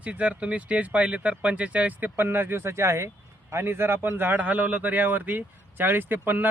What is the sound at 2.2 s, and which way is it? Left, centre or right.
Speech, right.